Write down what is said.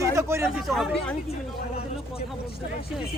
করে দিতে হবে। আমি কি।